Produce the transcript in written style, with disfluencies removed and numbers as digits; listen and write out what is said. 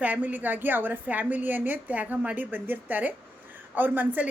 ಫ್ಯಾಮಿಲಿಗಾಗಿ ಅವರ ಫ್ಯಾಮಿಲಿಯನ್ನೇ ತ್ಯಾಗ ಮಾಡಿ ಬಂದಿರ್ತಾರೆ. ಅವ್ರ ಮನಸ್ಸಲ್ಲಿ.